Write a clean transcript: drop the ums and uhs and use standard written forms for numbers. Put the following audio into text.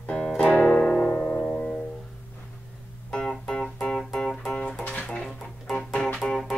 (no speech)